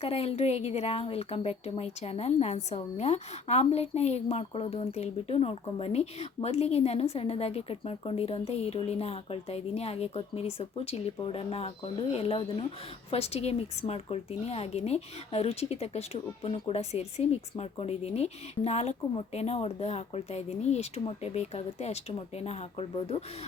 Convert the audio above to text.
ನಮಸ್ಕಾರ ಎಲ್ಲರೂ ಹೇಗಿದ್ದೀರಾ? Welcome back to my channel. ನಾನು ಸೌಮ್ಯ. ಆಮ್ಲೆಟ್ನ ಹೇಗೆ ಮಾಡ್ಕೊಳ್ಳೋದು ಅಂತ ಹೇಳ್ಬಿಟ್ಟು ನೋಡ್ಕೊಂಬನ್ನಿ. ಮೊದಲಿಗೆ ನಾನು ಸಣ್ಣದಾಗಿ ಕಟ್ ಮಾಡ್ಕೊಂಡಿರೋಂಥ ಈರುಳ್ಳಿನ ಹಾಕೊಳ್ತಾ ಇದ್ದೀನಿ. ಹಾಗೆ ಕೊತ್ತಂಬರಿ ಸೊಪ್ಪು, ಚಿಲ್ಲಿ ಪೌಡರ್ನ ಹಾಕ್ಕೊಂಡು ಎಲ್ಲದನ್ನು ಫಸ್ಟಿಗೆ ಮಿಕ್ಸ್ ಮಾಡ್ಕೊಳ್ತೀನಿ. ಹಾಗೆಯೇ ರುಚಿಗೆ ತಕ್ಕಷ್ಟು ಉಪ್ಪನ್ನು ಕೂಡ ಸೇರಿಸಿ ಮಿಕ್ಸ್ ಮಾಡ್ಕೊಂಡಿದ್ದೀನಿ. 4 ಮೊಟ್ಟೆನ ಒಡೆದು ಹಾಕ್ಕೊಳ್ತಾ ಇದ್ದೀನಿ. ಎಷ್ಟು ಮೊಟ್ಟೆ ಬೇಕಾಗುತ್ತೆ ಅಷ್ಟು ಮೊಟ್ಟೆನ ಹಾಕ್ಕೊಳ್ಬೋದು.